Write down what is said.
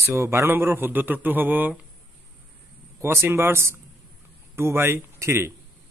চ' 12 নম্বৰৰ শুদ্ধ উত্তৰটো হ'ব cos inverse 2 by 3।